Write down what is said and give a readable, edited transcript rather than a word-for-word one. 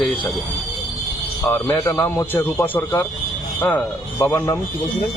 হিসাবে। আর মেয়েটার নাম হচ্ছে রূপা সরকার। হ্যাঁ, বাবার নাম কি বলছিলেন?